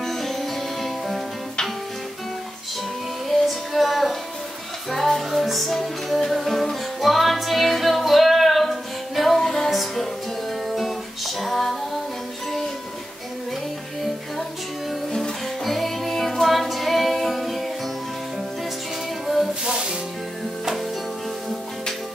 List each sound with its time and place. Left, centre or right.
0.0 s music: centre
3.3 s music: centre
15.6 s music: centre
19.6 s music: centre